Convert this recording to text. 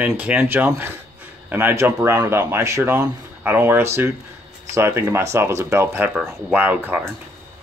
Can jump, and I jump around without my shirt on. I don't wear a suit, so I think of myself as a bell pepper wild card.